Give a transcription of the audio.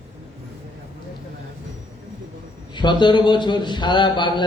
17 বছর সারা বাংলা।